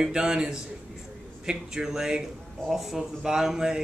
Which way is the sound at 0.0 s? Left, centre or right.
Centre.